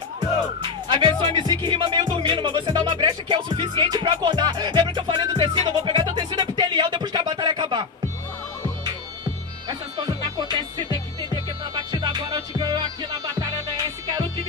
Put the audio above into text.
Às vezes sou MC que rima meio dormindo, mas você dá uma brecha que é o suficiente pra acordar. Lembra que eu falei do tecido? Eu vou pegar teu tecido epitelial depois que a batalha acabar. Essas coisas não acontecem, você tem que entender que na batida agora eu te ganho aqui na batalha da S. Quero que